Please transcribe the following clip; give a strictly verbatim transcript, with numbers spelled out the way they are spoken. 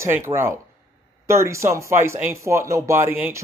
Tank route. thirty-something fights, ain't fought nobody, ain't